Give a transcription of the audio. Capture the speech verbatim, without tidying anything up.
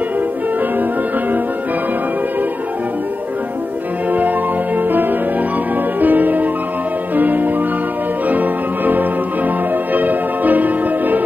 (no speech)